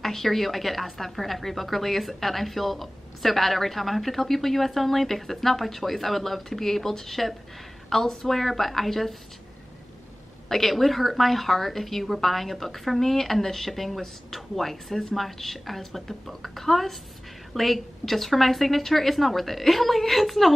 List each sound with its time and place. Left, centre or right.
0.0 s a woman's voice: centre
10.5 s a woman's voice: centre